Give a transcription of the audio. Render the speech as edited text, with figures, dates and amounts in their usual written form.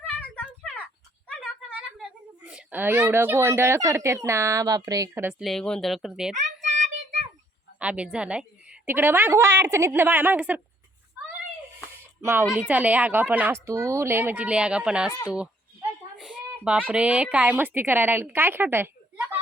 एवढं गोंधळ करतेत ना, बापरे, खरंच लय गोंधळ करतेत. आबेत झालाय तिकडं मागवा अडचणीत ना बाळा, माग सर. माऊलीचा लय आगावपणा असतो, लय म्हणजे लय आगावपणा असतो. बापरे, काय मस्ती करायला लागली. काय खेळताय?